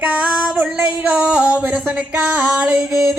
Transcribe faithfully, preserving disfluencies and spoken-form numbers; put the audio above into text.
காவுள்ளைகோ விரசனுக்காளுகுது.